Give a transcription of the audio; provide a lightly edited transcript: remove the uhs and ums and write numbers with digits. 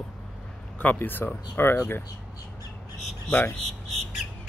Copy. So, all right, okay. Bye.